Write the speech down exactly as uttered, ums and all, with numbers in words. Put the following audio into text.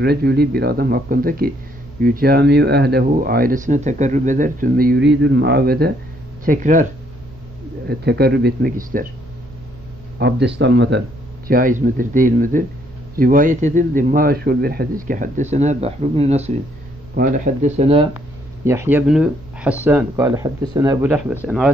Reculi bir adam hakkındaki yücami'u ehlehu ailesine tekarrüb eder. Tümme yuridül muavede tekrar tekarrüb etmek ister. Abdest almadan caiz midir değil midir? Rivayet edildi. Maşhur bir hadis ki haddesena Bahr ibn Nasr. Kâle haddesena Yahya ibn Hassan. Kâle haddesena Ebu Lahves. En.